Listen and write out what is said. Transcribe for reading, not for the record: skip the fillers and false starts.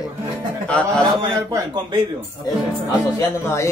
Convivio. Eso, asociándonos ahí.